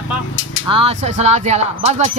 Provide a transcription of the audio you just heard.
हाँ, सलाद ज्यादा, बस बस।